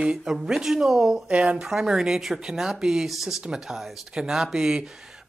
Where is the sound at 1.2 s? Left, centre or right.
Right.